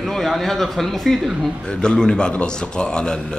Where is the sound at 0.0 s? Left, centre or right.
Centre.